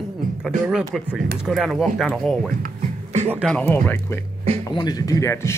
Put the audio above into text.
I'll do it real quick for you. Let's go down and walk down the hallway. Walk down the hall right quick. I wanted to do that to